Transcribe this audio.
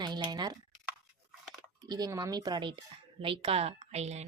Eyeliner. இது எங்கள் mummy product, Lyca eyeliner.